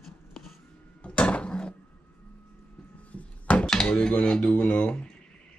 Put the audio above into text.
So what you're gonna do now?